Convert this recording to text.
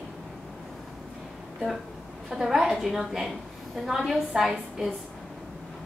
For the right adrenal gland, the nodule size is